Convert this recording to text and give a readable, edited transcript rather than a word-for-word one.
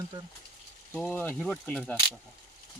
नंतर? तो हिरवट कलरचा असतो असा.